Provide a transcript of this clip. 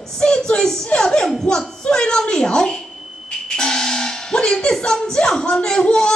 死罪赦免罚罪人了。我连得三者喊的话。